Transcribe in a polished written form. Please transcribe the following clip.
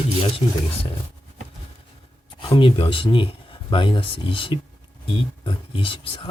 이해하시면 되겠어요. 그럼 이 몇이니? 마이너스 22, 24.